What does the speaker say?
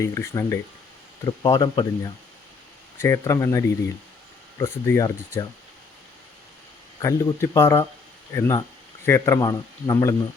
ശ്രീകൃഷ്ണന്റെ തൃപ്പാദം പതിഞ്ഞ ക്ഷേത്രം എന്ന രീതിയിൽ പ്രസിദ്ധിയാർജിച്ച കല്ലുകുത്തിപ്പാറ എന്ന ക്ഷേത്രമാണ് നമ്മളിന്ന്